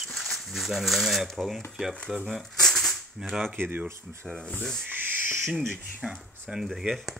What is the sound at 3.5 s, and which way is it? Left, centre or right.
Speech, right.